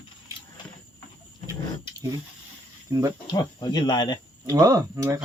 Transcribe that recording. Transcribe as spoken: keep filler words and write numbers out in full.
กินกินเบิด โอ้ยข้อยกินหลายเลย เออไง